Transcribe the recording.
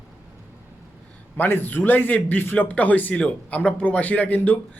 মানে জুলাই যে বিপ্লবটা হয়েছিল, আমরা প্রবাসীরা কিন্তু